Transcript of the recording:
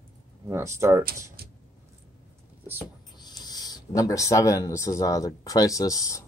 I'm going to start this one. Number 7. This is the Crisis.